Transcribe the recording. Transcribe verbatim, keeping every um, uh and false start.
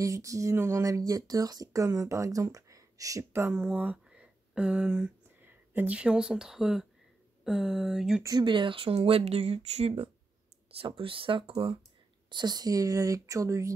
Les utiliser dans un navigateur, c'est comme par exemple, je sais pas moi, euh, la différence entre euh, YouTube et la version web de YouTube. C'est un peu ça quoi. Ça c'est la lecture de vidéos.